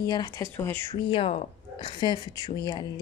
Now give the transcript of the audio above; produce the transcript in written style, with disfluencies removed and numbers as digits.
هي راح تحسوها شوية خفافت شوية على.